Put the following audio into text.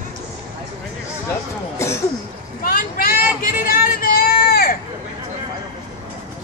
Come on, Red, get it out of there!